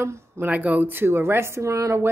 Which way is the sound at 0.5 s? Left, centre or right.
Right.